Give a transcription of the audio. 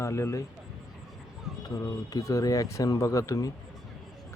आलेलं आहे. तर तिचं रिॲक्शन बघा तुम्ही.